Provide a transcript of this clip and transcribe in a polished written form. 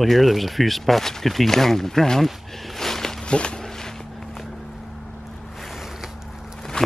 Here, there's a few spots it could be down on the ground. Oh.